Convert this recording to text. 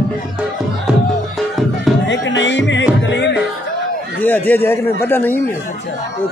ہک نعیم ہے، ہک کلیم ہے۔ جی ہاں، جی، جی، ہک وݙا نعیم ہے۔ اچھا۔